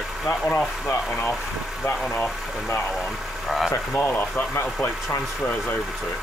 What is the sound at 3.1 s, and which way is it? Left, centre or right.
Vehicle, centre.